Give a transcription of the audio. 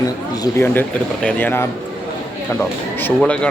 സുഡിയോന്റെ ഒരു പ്രത്യേകത. ഞാൻ ആ കണ്ടോ ഷൂളൊക്കെ.